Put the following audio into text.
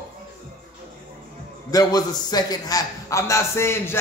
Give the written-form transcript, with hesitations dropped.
There was a second half. I'm not saying